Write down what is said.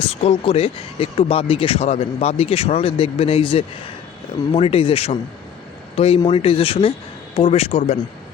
Scroll করে একটু বাঁ দিকে সরাবেন। বাঁ দিকে সরালে দেখবেন এই যে মনিটাইজেশন। তো এই মনিটাইজেশনে প্রবেশ করবেন।